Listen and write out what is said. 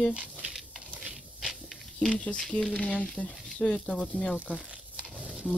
Химические элементы. Все это вот мелко.